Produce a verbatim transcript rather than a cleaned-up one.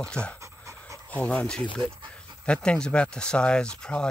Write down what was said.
To hold on to, but that thing's about the size probably.